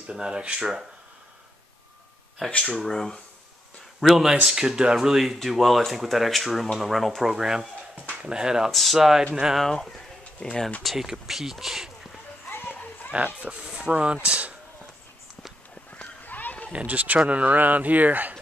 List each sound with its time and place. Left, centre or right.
0.0 s speech: centre
2.7 s speech: centre
4.0 s speech: centre
7.2 s speech: centre
8.7 s speech: centre
9.6 s speech: centre
10.8 s speech: centre
12.4 s music: left
13.1 s speech: right
15.9 s a sound: left
16.7 s speech: right